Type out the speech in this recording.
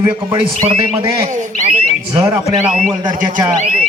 कबड्डी स्पर्धेमध्ये जर आपल्याला अव्वल दर्जाच्या.